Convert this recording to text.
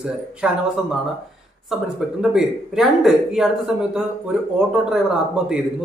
ഷാനവാസ് എന്നാണ് സബ് ഇൻസ്പെക്ടറിന്റെ പേര്. രണ്ട്, ഈ അടുത്ത സമയത്ത് ഒരു ഓട്ടോ ഡ്രൈവർ ആത്മഹത്യ ചെയ്തിരുന്നു.